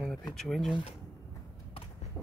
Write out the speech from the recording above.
Another petrol engine.